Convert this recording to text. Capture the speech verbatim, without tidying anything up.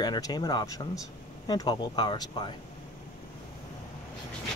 Entertainment options, and twelve volt power supply.